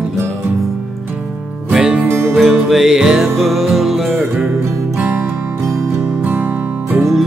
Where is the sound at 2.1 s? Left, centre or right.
Right.